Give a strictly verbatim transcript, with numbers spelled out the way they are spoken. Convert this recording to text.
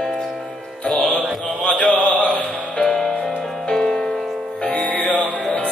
Talpra magyar.